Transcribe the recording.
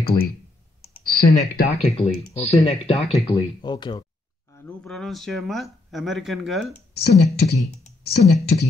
Synecdochically. Synecdochically. Okay. నువ్వు pronounce చేయమ్మా American girl. Synecdoche. Synecdoche.